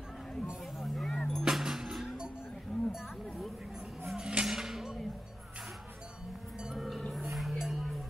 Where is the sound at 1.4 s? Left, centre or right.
Centre.